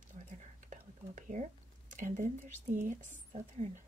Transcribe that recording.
Northern Archipelago up here. And then there's the Southern